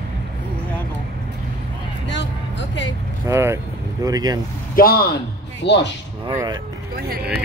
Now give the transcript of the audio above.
Handle. No, okay. All right, we'll do it again. Gone. Flushed. All right. Go ahead.